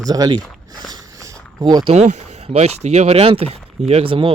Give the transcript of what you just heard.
Взагалі. Вот, тому, бачите, є варіанти, як замовити.